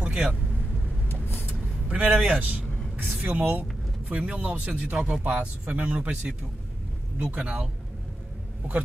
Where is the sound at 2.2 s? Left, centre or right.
Right.